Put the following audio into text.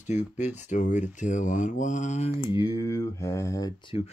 Stupid story to tell on why you had to.